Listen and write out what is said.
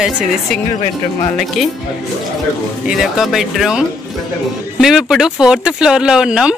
వచ్చింది single bedroom వాళ్ళకి. ఇది ఒక బెడ్రూమ్. మేము ఇప్పుడు 4th ఫ్లోర్లో ఉన్నాం.